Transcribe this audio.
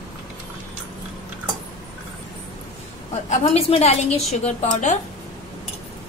और अब हम इसमें डालेंगे शुगर पाउडर।